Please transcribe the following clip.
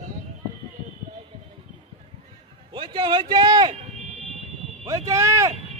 হয়েছে হয়েছে হয়েছে।